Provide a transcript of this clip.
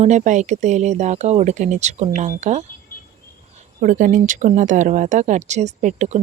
నూనె పైకి తేలేదాకా ఉడకనిచ్చుకున్న తర్వాత కట్ చేసి పెట్టుకున్న.